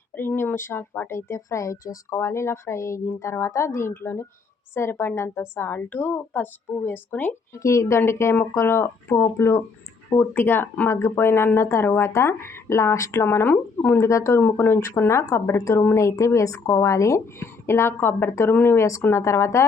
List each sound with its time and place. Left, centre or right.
0.2 s a woman's voice: left
7.5 s a woman's voice: left
13.2 s a woman's voice: left
14.0 s a woman's voice: left
14.4 s a woman's voice: left
14.8 s a woman's voice: left